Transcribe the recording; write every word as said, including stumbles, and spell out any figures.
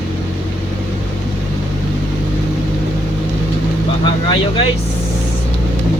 Baha kayo, guys.